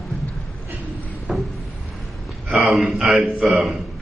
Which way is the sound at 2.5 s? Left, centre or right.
Centre.